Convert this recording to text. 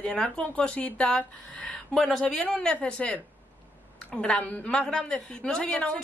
Rellenar con cositas. Bueno, se viene un neceser más grandecito. No se viene aún.